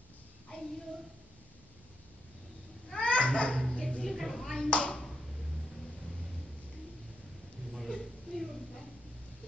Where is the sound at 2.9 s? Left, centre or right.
Left.